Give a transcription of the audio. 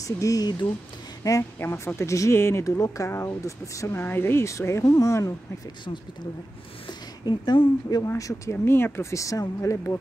Seguido, né? É uma falta de higiene do local, dos profissionais, é isso, é erro humano a infecção hospitalar. Então, eu acho que a minha profissão, ela é boa.